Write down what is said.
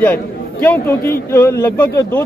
जाए। क्यों? क्योंकि लगभग 2